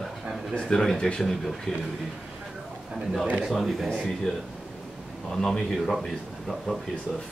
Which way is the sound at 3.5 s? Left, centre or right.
Centre.